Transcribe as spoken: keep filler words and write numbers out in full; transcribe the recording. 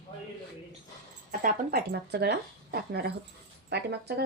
आता आपण पाठीमागचा गळा टाकणार आहोत. पाठीमागचा गळा.